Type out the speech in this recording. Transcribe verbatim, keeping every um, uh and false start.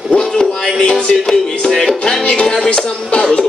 What do I need to do? He said, can you carry some barrels?